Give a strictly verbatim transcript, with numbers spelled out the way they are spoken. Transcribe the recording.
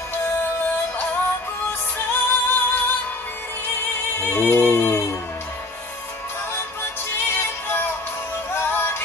Malam aku sendiri. Oh. Tanpa cintamu lagi.